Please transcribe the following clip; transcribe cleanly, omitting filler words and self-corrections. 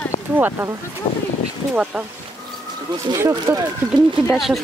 Что там? Что там? Еще кто-то на тебя сейчас.